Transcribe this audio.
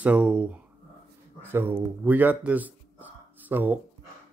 So we got this. So.